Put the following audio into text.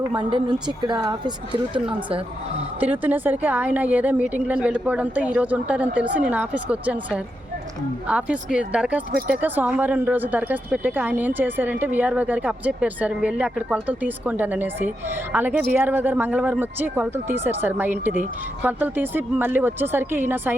Monday నుంచి ఇక్కడ ఆఫీస్కి తిరుగుతున్నాం సార్. తిరుగుతునేసరికి ఆయన ఏదో మీటింగ్లో వెళ్ళిపోవడంతో ఈరోజు ఉంటారని తెలిసి నేను ఆఫీస్కి వచ్చాను సార్. ఆఫీస్కి దరఖాస్తు పెట్టాక, సోమవారం రోజు దరఖాస్తు పెట్టాక ఆయన ఏం చేశారంటే విఆర్ఓ గారికి అప్పచెప్పారు సార్, వెళ్ళి అక్కడ కొలతలు తీసుకోండి అని అనేసి. అలాగే విఆర్ఓ గారు మంగళవారం వచ్చి కొలతలు తీశారు సార్. మా ఇంటిది కొలతలు తీసి మళ్ళీ వచ్చేసరికి ఈయన సైన్.